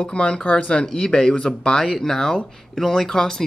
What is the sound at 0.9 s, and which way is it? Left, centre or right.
Speech, centre.